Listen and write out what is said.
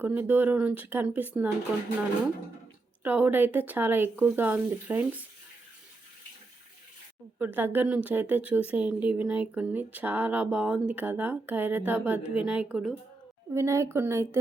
కొన్ని దూరం నుంచి కనిపిస్తుంది అనుకుంటున్నాను. క్రౌడ్ అయితే చాలా ఎక్కువగా ఉంది ఫ్రెండ్స్. ఇప్పుడు దగ్గర నుంచి అయితే చూసేయండి వినాయకుడిని, చాలా బాగుంది కదా ఖైరతాబాద్ వినాయకుడిని అయితే.